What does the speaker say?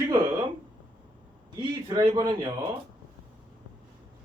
지금 이 드라이버는요.